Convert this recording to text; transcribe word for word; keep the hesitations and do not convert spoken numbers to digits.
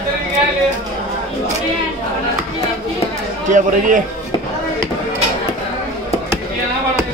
টিয়া পরে গিয়ে।